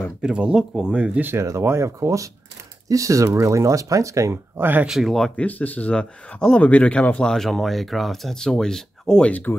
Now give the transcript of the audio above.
A bit of a look. We'll move this out of the way, of course. This is a really nice paint scheme. I actually like this. I love a bit of camouflage on my aircraft. That's always, always good.